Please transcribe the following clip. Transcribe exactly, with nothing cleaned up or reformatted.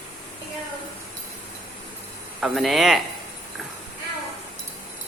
เอามาแน่